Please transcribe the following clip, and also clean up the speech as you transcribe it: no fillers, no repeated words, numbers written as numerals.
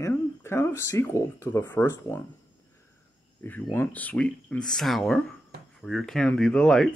And kind of sequel to the first one. If you want sweet and sour for your candy delight.